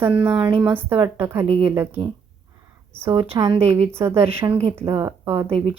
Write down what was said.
आणि मस्त वाटतं खाली गेलं की. सो छान देवीचं दर्शन घेतलं. देवी.